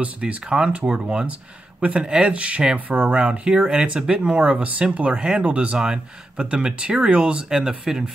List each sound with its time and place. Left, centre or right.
0.2 s speech: right